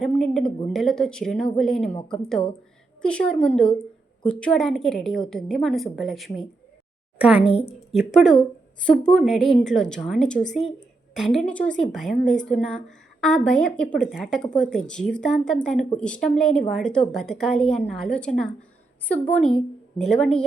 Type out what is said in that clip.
నిండిన గుండెలతో చిరునవ్వు లేని ముఖంతో కిషోర్ ముందు కూర్చోడానికి రెడీ అవుతుంది మన సుబ్బలక్ష్మి. కానీ ఇప్పుడు సుబ్బు నడి ఇంట్లో జాన్ని చూసి, తండ్రిని చూసి భయం వేస్తున్నా ఆ భయం ఇప్పుడు దాటకపోతే జీవితాంతం తనకు ఇష్టం లేని వాడితో బతకాలి అన్న ఆలోచన సుబ్బుని నిలవనీయ.